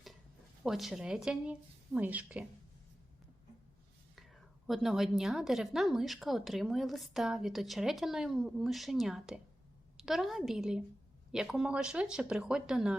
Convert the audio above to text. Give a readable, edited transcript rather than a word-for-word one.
Очеретяні мишки. Одного дня деревна мишка отримує листа від очеретяної мишеняти. Дорога Білі, якомога швидше приходь до нас.